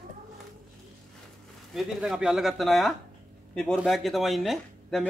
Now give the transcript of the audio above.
මේ විදිහට දැන් අපි අල්ලගත්ත නයා මේ පොර බෑග් එකේ තමයි ඉන්නේ. දැන්.